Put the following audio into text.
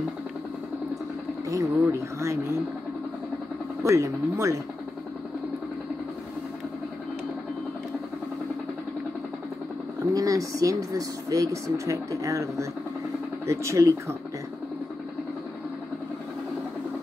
Dang, we're already high, man. Holy moly. I'm gonna send this Ferguson tractor out of the Chilicopter.